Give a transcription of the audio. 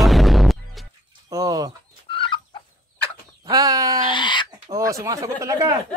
Oh. Hi! Oh, sumasagot talaga.